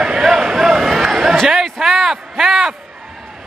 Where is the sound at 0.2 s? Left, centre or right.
Centre.